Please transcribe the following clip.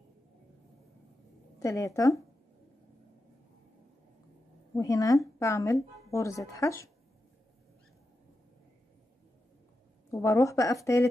3، وهنا بعمل غرزة حشو، وبروح بقى في تالت.